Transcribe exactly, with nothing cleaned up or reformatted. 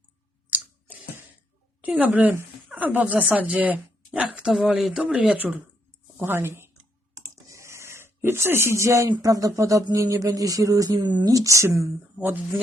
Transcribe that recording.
Dzień dobry, albo w zasadzie, jak kto woli, dobry wieczór, kochani. Jutrzejszy dzień prawdopodobnie nie będzie się różnił niczym od dnia.